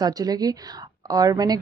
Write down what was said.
साथ चलेगी। और मैंने।